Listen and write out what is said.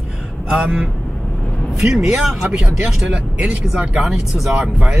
Viel mehr habe ich an der Stelle ehrlich gesagt gar nicht zu sagen, weil